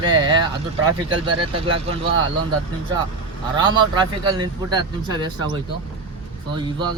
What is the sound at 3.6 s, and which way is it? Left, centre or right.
Speech, centre.